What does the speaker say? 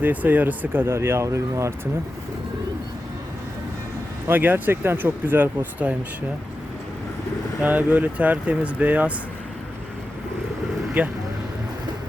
Neredeyse yarısı kadar yavru bir martının. Ama gerçekten çok güzel postaymış ya. Yani böyle tertemiz beyaz. Gel.